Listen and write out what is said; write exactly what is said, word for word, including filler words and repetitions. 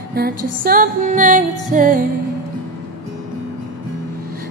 Not just something they would say.